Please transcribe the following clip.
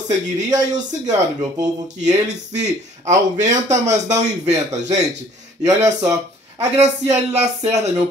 Seguiria aí o cigano, meu povo, que ele se aumenta, mas não inventa, gente. E olha só, a Graciele Lacerda, meu